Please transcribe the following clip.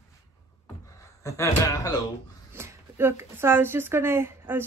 Hello. Look, so I was just gonna